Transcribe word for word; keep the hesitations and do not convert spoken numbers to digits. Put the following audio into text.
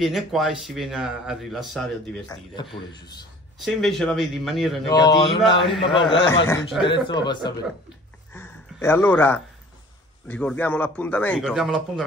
Viene qua e si viene a, a rilassare e a divertire. È pure giusto. Se invece la vedi in maniera negativa, No, non ha prima paura, la parte non ci interessa, ma passa per. E allora ricordiamo l'appuntamento. Ricordiamo l'appuntamento.